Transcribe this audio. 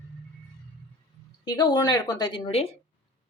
ಈಗ ಹೂರಣ ಇಟ್ಕೊತಾ ಇದ್ದೀನಿ ನೋಡಿ.